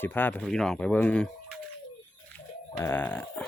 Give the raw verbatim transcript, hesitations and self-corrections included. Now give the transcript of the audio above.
สิพาไปพี่น้องไปเบิ่ง เอ่อ